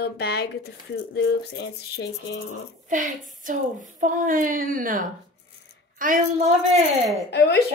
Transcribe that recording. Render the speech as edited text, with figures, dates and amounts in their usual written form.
Bag with the Froot Loops and it's shaking. That's so fun. I love it. I wish.